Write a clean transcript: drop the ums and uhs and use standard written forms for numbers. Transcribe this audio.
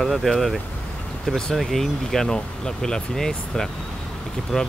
Guardate, guardate, tutte persone che indicano quella finestra e che probabilmente.